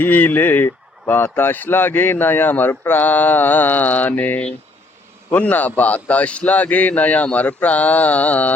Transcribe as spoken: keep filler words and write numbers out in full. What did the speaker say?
বাতাস লাগে না আমার প্রাণে, কন্যা বাতাস লাগে না আমার প্রাণ।